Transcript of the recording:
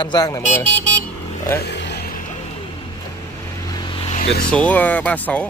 An Giang này mọi người này. Đấy. Biển số 36.